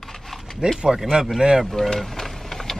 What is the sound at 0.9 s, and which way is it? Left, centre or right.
Speech, centre.